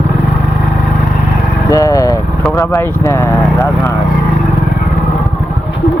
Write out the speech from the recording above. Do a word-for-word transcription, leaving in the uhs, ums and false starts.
দেখ, ঠোকরা পাইস না রাজহাঁস।